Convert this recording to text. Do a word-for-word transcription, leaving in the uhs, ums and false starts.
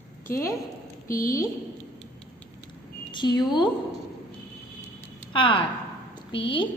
K P Q R P.